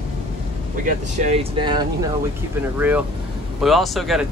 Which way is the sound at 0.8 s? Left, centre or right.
Centre.